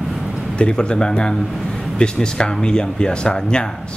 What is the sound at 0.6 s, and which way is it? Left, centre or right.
Speech, left.